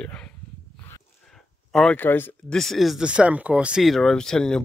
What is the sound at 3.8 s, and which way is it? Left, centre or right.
Speech, centre.